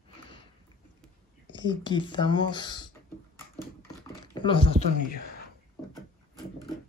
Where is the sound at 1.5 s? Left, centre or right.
Centre.